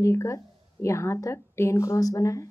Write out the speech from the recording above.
लेकर यहाँ तक 10 क्रॉस बना है।